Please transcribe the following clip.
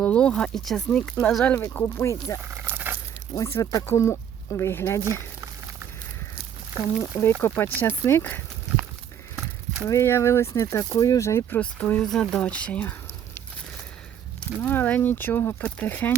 Волога, і часник, на жаль, викопується ось в такому вигляді. Тому викопати часник виявилось не такою вже й простою задачею. Ну, але нічого, потихеньку.